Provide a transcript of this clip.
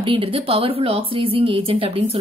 அப்படின்றது powerful oxidising agent அப்படின்னு.